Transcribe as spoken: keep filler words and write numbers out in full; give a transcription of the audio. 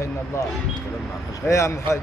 الا الله. إيه يا عم الحاج؟